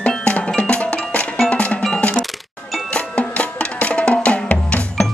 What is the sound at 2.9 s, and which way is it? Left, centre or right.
Music, left.